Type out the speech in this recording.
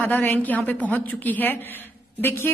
ज्यादा रैंक यहाँ पे पहुंच चुकी है। देखिए।